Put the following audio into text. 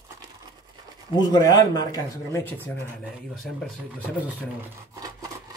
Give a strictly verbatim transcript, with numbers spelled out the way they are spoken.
Musgo Real, marca secondo me eccezionale, io l'ho sempre, l'ho sempre sostenuto.